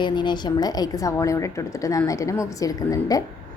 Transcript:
അതിന് ശേഷം നമ്മൾ അതിക്ക് സവോളയോടെ ഇട്ട് കൊടുത്തിട്ട് നന്നായിട്ട് തന്നെ മൂപ്പിച്ചെടുക്കുന്നുണ്ട്.